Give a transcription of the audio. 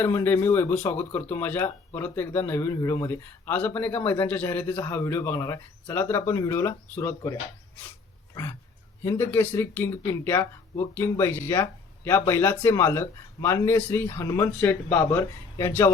तर म्हणजे मी वैभव स्वागत करतो माझ्या परत एकदा नवीन व्हिडिओमध्ये. आज आपण एका मैदानच्या जाहिरातीचा हा व्हिडिओ बघणार आहे. चला तर आपण व्हिडिओला सुरुवात करूया. हिंद केसरी किंग पिंट्या व किंग बैज्या या बैलाचे मालक माननीय श्री हनुमंत शेठ बाबर यांच्या.